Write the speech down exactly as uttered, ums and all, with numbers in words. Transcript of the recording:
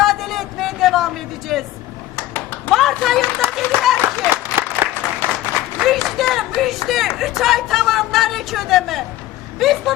Mücadele etmeye devam edeceğiz. Mart ayında dediler ki müjde müjde üç ay tavandan ek ödeme. Biz bu